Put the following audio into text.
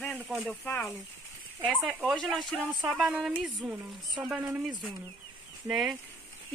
Vendo quando eu falo? Hoje nós tiramos só a banana Mizuna, só a banana Mizuna, né?